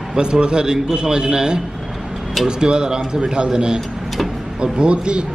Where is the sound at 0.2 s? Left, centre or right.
Right.